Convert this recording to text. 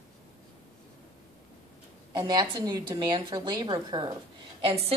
And that's a new demand for labor curve. And since